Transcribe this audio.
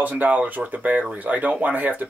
$1,000 worth of batteries. I don't want to have to